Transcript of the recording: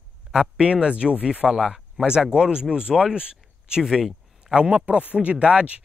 Apenas de ouvir falar, mas agora os meus olhos te veem. Há uma profundidade.